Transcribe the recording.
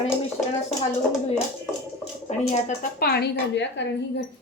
आणि मिश्रण असं हलवून घेऊया आणि यात आता पाणी घालूया, कारण ही घट्ट.